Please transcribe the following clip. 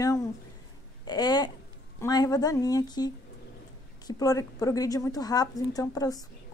É uma erva daninha que progride muito rápido, então para os